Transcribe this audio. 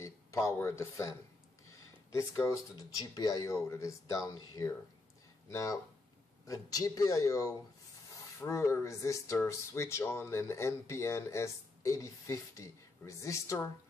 Power the fan. This goes to the GPIO that is down here. Now, the GPIO through a resistor switch on an NPN S8050 resistor.